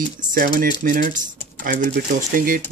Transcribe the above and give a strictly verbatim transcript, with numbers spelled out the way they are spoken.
seven eight minutes I will be toasting it.